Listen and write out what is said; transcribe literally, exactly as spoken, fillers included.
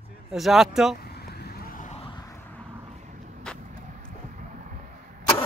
Esatto.